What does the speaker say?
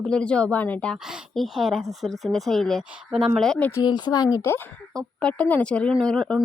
ഒരു ജോബാണ് കേട്ടോ ഈ ഹെയർ ആക്സസറീസിന്റെ സെയിൽ. അപ്പോൾ നമ്മൾ മെറ്റീരിയൽസ് വാങ്ങിയിട്ട് പെട്ടെന്ന് തന്നെ ചെറിയ.